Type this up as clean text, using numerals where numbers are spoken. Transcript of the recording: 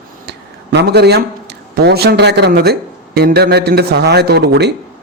നമുക്കറിയാം, portion tracker എന്നത് ഇന്റർനെറ്റിന്റെ സഹായത്തോടു കൂടി.